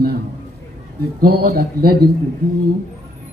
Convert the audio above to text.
Now, the God that led him to do.